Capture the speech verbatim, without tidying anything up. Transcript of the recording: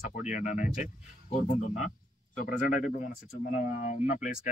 Support చేయండి అని అయితే కోరుకుంటున్నా. సో ప్రజెంట్ అయితే ఇప్పుడు మన సిచ్యు మన ఉన్న ప్లేస్కి.